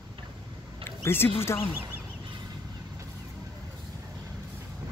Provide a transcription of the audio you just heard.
बेसी बुझाउनु।